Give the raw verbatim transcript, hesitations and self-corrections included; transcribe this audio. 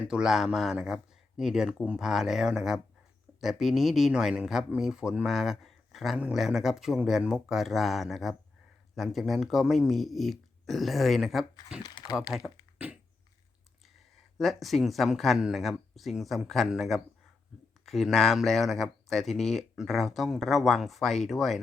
ตุลามานะครับ นี่เดือนกุมภาแล้วนะครับ แต่ปีนี้ดีหน่อยหนึ่งครับ มีฝนมาครั้งหนึ่งแล้วนะครับ ช่วงเดือนมกรานะครับ หลังจากนั้นก็ไม่มีอีกเลยนะครับ ขออภัยครับ และสิ่งสำคัญนะครับ สิ่งสำคัญนะครับ คือน้ำแล้วนะครับ แต่ทีนี้เราต้องระวังไฟด้วย